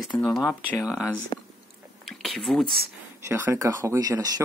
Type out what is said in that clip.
Tendon rupture, אז כיווץ של החלק האחורי של.